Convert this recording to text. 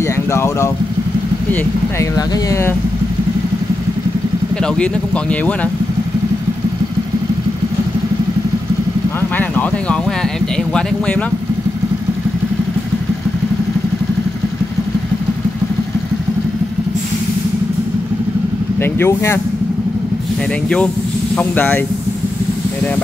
Dạng đồ cái gì? Cái này là cái đồ ghim nó cũng còn nhiều quá nè. Đó, máy đang nổ thấy ngon quá ha, em chạy hôm qua thấy cũng êm lắm. Đèn vuông ha, này đèn vuông không đề. Này.